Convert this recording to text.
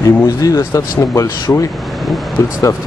И музей достаточно большой. Ну, представьте,